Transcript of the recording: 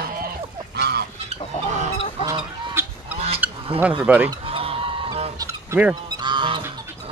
Come on, everybody. Come here.